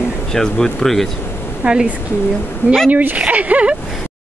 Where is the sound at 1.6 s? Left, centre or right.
Centre.